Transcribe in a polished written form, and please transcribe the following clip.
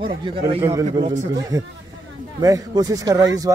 बिल्कुल बिल्कुल बिल्कुल, मैं कोशिश कर रहा हूँ इस बार।